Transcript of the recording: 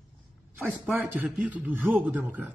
Faz parte, repito, do jogo democrático.